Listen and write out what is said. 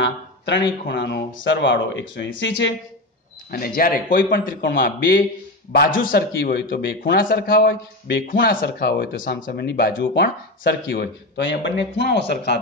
ત્રણેય ખૂણાનો સરવાળો 180 છે. અને જ્યારે કોઈ પણ ત્રિકોણમાં બે બાજુ સરખી હોય તો બે ખૂણા સરખા હોય, બે ખૂણા સરખા હોય તો સામસામેની બાજુઓ પણ સરખી હોય. તો અહીંયા બંને ખૂણાઓ સરખા.